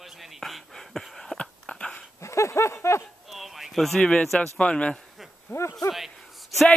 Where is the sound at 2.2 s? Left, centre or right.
Left.